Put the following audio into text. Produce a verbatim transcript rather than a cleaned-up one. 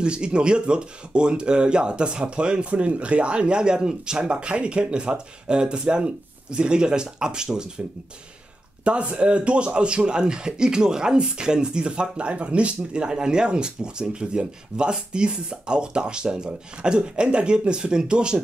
Ignoriert wird und äh, ja, dass Herr Pollen von den realen Nährwerten scheinbar keine Kenntnis hat, äh, das werden sie regelrecht abstoßend finden. Das äh, durchaus schon an Ignoranz grenzt, diese Fakten einfach nicht mit in ein Ernährungsbuch zu inkludieren, was dieses auch darstellen soll. Also Endergebnis für den Durchschnitt.